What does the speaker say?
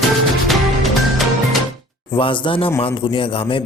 વાંસદાના માનકુનિયા ગામે.